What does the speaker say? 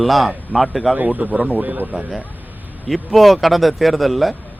எல்லாம் நாட்டுக்காக ஓட்டு போகிறோன்னு ஓட்டு போட்டாங்க. இப்போது கடந்த தேர்தலில்